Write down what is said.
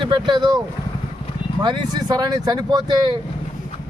పెట్టలేదు. మనిషి సరైన చనిపోతే.